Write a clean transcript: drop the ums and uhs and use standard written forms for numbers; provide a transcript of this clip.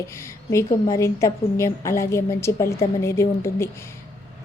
మీకు మరింత పుణ్యం అలాగే మంచి ఫలితం అనేది ఉంటుంది.